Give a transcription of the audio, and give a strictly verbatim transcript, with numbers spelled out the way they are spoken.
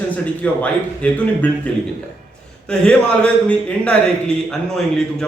साठी किंवा वाईट हेतूने बिल्ड केली गेली आहे. तर हे मालवेअर तुम्ही इनडायरेक्टली, अननोईंगली तुमच्या.